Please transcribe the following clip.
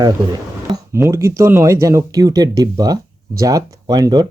করে। মুরগি তো নয় যেন কিউটের ডিব্বা, জাত ওয়াইন্ডট।